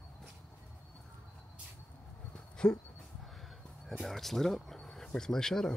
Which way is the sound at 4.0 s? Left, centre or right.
Centre.